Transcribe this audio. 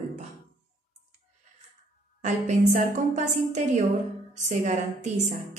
Al pensar con paz interior, se garantiza.